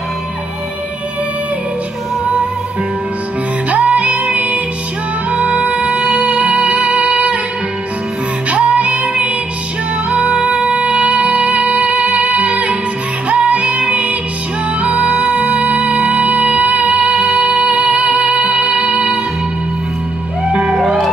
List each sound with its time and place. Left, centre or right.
3.8 s music: right
5.9 s music: right
6.8 s music: right
8.5 s music: right
12.1 s music: right
15.2 s music: centre
15.6 s music: right
16.0 s music: centre
16.3 s music: right
17.1 s music: centre
17.6 s music: right
20.5 s music: right
20.8 s music: centre